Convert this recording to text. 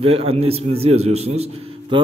ve anne isminizi yazıyorsunuz. Daha